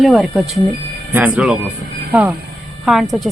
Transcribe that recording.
Work వచ్చింది. Hands లో లోపల వస్తుంది. హ్యాండ్స్.